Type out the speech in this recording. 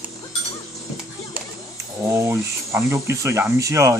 어우씨, 반격기써 얌시야.